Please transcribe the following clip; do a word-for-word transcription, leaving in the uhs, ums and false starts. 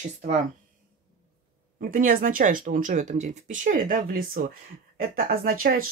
Это не означает, что он живет там где-нибудь в пещере, да, в лесу. Это означает,